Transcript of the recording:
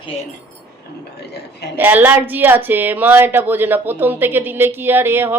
খেয়ে নে, ঠান্ডা হয়ে যাবে, ফ্যান। অ্যালার্জি আছে মা, এটা বোঝে না। প্রথম থেকে দিলে কি আর এ হবে?